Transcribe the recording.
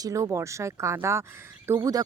ছিল, বর্ষায় কাদা, তবু দেখো।